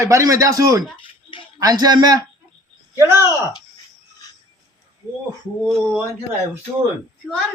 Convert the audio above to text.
বাড়ি মধ্যে আসুন, আনছে আমি। কেডা? ও হো, আনছে রায় শুন।